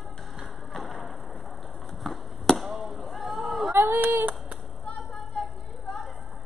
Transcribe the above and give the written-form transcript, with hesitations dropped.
Riley!